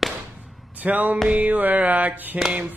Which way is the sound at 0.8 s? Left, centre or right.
Right.